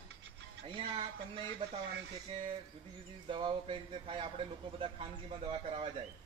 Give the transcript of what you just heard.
અહીંયા તમને એ બતાવવાનું છે કે જુદી જુદી દવાઓ કઈ રીતે થાય. આપણે લોકો બધા ખાનગીમાં દવા કરાવવા જાય.